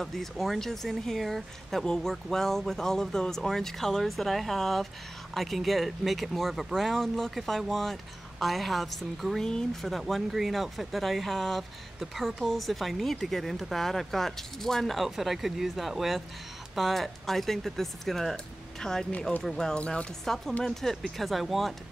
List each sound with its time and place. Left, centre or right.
0.0 s speech: centre
19.8 s speech: centre
20.6 s speech: centre